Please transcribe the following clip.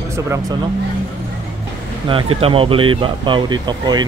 Seberang sono. Nah, kita mau beli bakpao di toko ini.